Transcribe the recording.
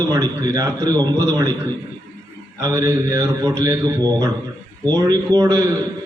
മണിക്ക്, രാത്രി 9 മണിക്ക് അവർ എയർപോർട്ടിലേക്ക് പോകണം. കോഴിക്കോട്.